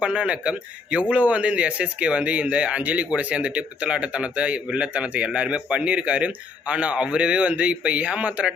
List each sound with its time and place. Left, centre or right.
0.0 s a man's voice: right